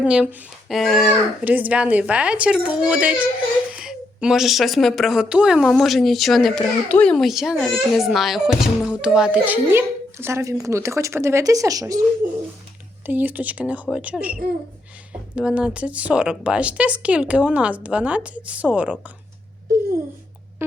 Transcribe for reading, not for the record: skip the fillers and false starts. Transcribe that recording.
Різдвяний вечір буде. Може, щось ми приготуємо, а може, нічого не приготуємо. Я навіть не знаю, хочемо ми готувати чи ні. Зараз вімкну. Ти хочеш подивитися щось? Ти їсточки не хочеш? 12:40. Бачите, скільки у нас? 12:40.